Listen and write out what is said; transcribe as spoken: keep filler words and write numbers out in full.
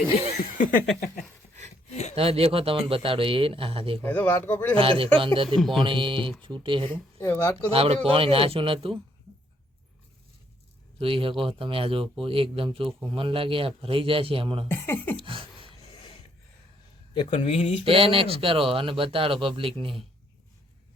તમે દેખો, તમને બતાડો એ. હા, દેખો. એ તો વાટકો પડી. હા, દેખો, અંદરથી પાણી છૂટે હેરું. એ વાટકો તો આપણે પાણી નાખ્યું નતું. જોઈ શકો તમે, આ જો એકદમ ચોખ્ખું. મન લાગે આ ભરાઈ જશે હમણાં. એકસો વીસ. ટેન એક્સ કરો અને બતાડો પબ્લિકને.